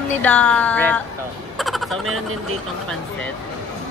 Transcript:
Nida. Bread to. So, meron din ditong pansit.